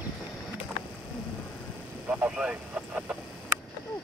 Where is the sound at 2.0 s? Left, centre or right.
Centre.